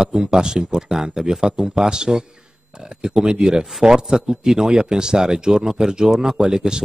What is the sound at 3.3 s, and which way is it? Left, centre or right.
Speech, centre.